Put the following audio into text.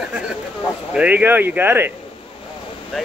There you go, you got it.